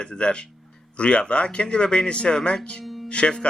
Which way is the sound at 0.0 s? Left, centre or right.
Left.